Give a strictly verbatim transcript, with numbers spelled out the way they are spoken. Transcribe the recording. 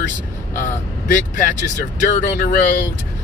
Uh, big patches of dirt on the road.